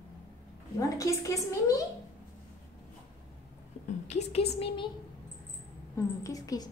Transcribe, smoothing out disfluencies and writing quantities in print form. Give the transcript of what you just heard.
You want to kiss kiss Mimi? Kiss kiss Mimi. Kiss kiss.